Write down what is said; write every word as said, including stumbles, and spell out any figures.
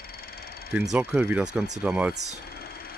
Den Sockel, wie das Ganze damals